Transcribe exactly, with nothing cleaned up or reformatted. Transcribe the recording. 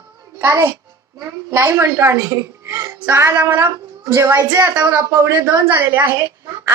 का रे? नाही म्हणतो. आणि सो आज आम्हाला जेवायचे. आता बघा, पावणे दोन झालेले आहे.